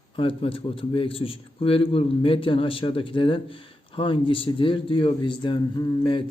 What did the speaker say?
Aritmetik ortalama B eksi 3. Bu veri grubun medyanı aşağıdakilerden hangisidir diyor bizden.